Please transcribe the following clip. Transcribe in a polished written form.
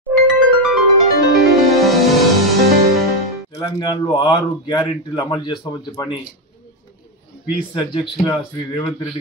తెలంగాణలో 6 గ్యారెంటీలు అమలు చేస్తామని చెప్పని పిసిసి అధ్యక్షులుగా శ్రీ రేవంత్ రెడ్డి.